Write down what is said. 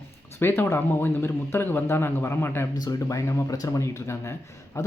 ஸ்வேதாவோட அம்மாவும் இந்த மாதிரி முத்தழகு வந்தால் நாங்கள் வரமாட்டேன் அப்படின்னு சொல்லிட்டு பயங்கரமாக பிரச்சனை பண்ணிக்கிட்டு இருக்காங்க. அது.